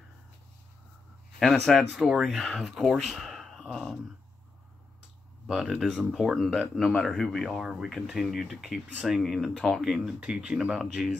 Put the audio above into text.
And a sad story, of course. But it is important that no matter who we are, we continue to keep singing and talking and teaching about Jesus.